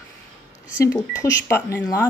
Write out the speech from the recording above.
Simple push button enlargement.